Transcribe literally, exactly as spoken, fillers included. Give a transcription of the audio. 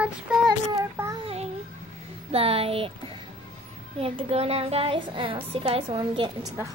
Much better. Bye. Bye. We have to go now, guys, and I'll see you guys when we get into the